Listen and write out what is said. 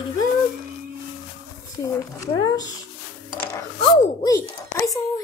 Ladybug, toothbrush. Oh, wait, I saw.